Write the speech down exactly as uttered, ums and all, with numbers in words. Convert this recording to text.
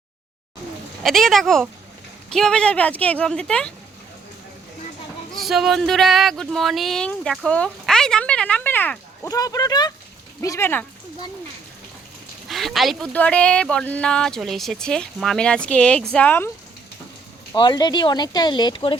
এদিকে দেখো, কিভাবে যাবে আজকে এক্সাম দিতে? সো বন্ধুরা, গুড মর্নিং। দেখো, এই নামবে না, নামবে না, উঠো, উপরে উঠো, ভিজবে না। আলিপুরদুয়ারে বন্যা চলে এসেছে। মামের আজকে এক্সাম, অলরেডি অনেকটা লেট করে।